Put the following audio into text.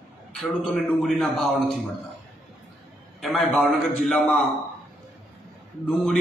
ખેડૂતોને ડુંગળીના ભાવ નથી મળતા. એમાંય ભાવનગર જિલ્લામાં ડુંગળી.